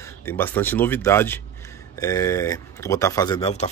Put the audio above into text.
Tem bastante novidade que eu vou estar fazendo, eu vou estar.